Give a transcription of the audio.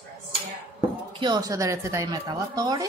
Kjo është edhe receta ime e tallatorit.